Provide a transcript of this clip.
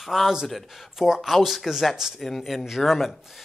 Posited, vorausgesetzt in German.